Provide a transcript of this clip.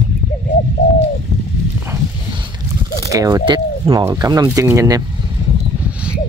Kèo test mồi cắm năm chân nha anh em.